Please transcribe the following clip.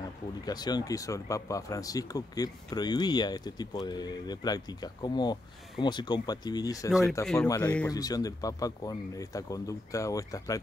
Publicación que hizo el Papa Francisco que prohibía este tipo de prácticas. ¿Cómo se compatibiliza en cierta forma la disposición del Papa con esta conducta o estas prácticas?